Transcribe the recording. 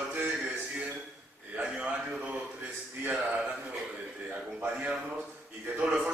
A ustedes que deciden año a año, 2 o 3 días al año, acompañarnos y que todo el esfuerzo.